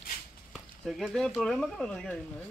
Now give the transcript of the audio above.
Si alguien tiene problema, que me lo diga de una vez.